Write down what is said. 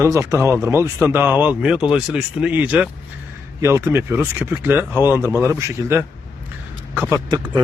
Alttan havalandırmalı. Üstten daha hava almıyor. Dolayısıyla üstünü iyice yalıtım yapıyoruz. Köpükle havalandırmaları bu şekilde kapattık.